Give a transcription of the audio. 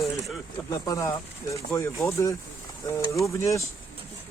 Dla pana wojewody również.